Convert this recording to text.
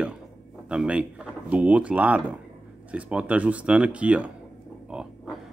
Ó, também do outro lado, ó, vocês podem estar ajustando aqui, ó. Ó.